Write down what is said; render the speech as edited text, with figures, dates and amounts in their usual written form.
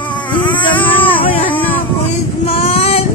Tama na, oy, anak ko, Ismail.